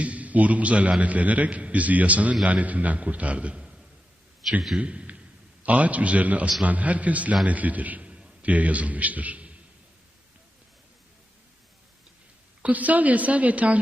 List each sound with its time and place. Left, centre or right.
0.0 s a man's voice: right
4.4 s a man's voice: centre
4.8 s a man's voice: right
12.6 s a woman's voice: right